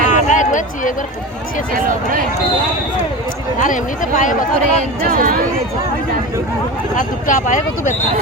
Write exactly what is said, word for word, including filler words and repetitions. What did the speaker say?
একবার চিয়ে একবার দিচ্ছে আর এমনিতে পায়ে ব্যথা, আর দুটা পায়ে কত ব্যথা।